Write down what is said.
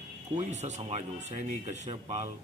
कोई सा समाज हो, सैनी, कश्यप, पाल।